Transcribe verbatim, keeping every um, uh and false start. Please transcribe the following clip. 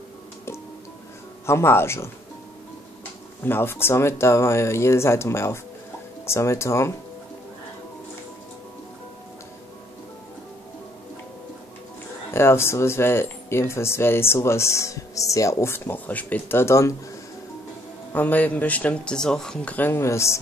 Haben wir auch schon. Mal aufgesammelt, da wir ja jede Seite mal aufgesammelt haben. Ja, auf sowas werde, jedenfalls werde ich sowas sehr oft machen später dann, wenn wir eben bestimmte Sachen kriegen müssen.